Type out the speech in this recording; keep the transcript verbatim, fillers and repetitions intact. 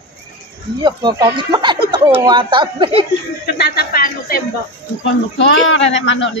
Iya, bokong tua tapi Ketatapan anu tembok. Muga-muga renek manuk.